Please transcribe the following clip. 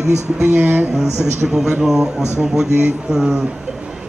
Jedné skupině se ještě povedlo osvobodit.